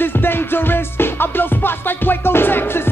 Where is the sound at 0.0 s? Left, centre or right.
Left.